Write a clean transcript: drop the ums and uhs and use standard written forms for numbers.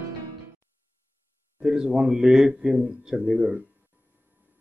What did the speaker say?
There is one lake in Chandigarh.